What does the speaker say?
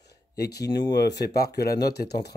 Et qui nous fait part que la note est en train.